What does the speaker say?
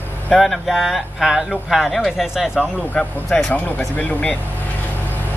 แต่ว่าน้ำยาผ่าลูกผ่าเนี่ยไว้ใส่สองลูกครับ ผมใส่สองลูกก็สิเป็นลูกนี้